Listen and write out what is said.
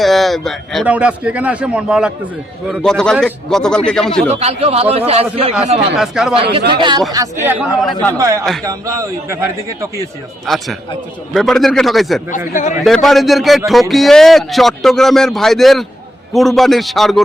মোটামুটি আজকে এখানে আসে মন ভালো লাগতেছে। গতকালকে কেমন ছিল? কালকেও ভালো হয়েছে, আজকে এখানেও ভালো। আজকে আরো ভালো হয়েছে। আজকে এখন অনেক ভালো। ভাই, আজকে আমরা ওই ব্যাপারীদেরকে ঠকিয়েছি আজকে। আচ্ছা, ব্যাপারীদেরকে ঠকাইছেন? ব্যাপারীদেরকে ঠকিয়ে চট্টগ্রামের ভাইদের কুরবানির ষাঁড় গরু।